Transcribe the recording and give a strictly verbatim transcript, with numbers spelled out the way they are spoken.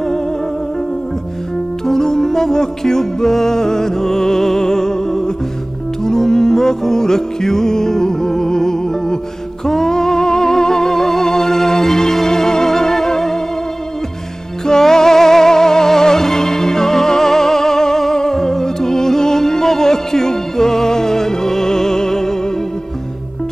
Tu non mi vuoi più bene, tu non mi cura più. Core mio, Carme, tu non mi vuoi più bene.